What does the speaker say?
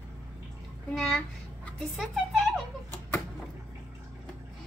Now, this is it.